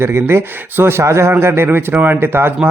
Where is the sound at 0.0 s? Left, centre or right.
Right.